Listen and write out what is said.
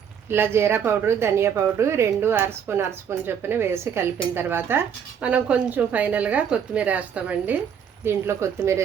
ఇలా జీరా పౌడరు, ధనియా పౌడరు రెండు అర స్పూన్ అర స్పూన్ చొప్పున వేసి కలిపిన తర్వాత మనం కొంచెం ఫైనల్గా కొత్తిమీర వేస్తామండి. దీంట్లో కొత్తిమీర.